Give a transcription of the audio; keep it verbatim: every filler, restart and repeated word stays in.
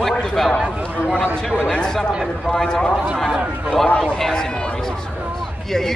Quick development through one and two, and that's something that provides oftentimes for a lot more passing on racing surface. Yeah, you.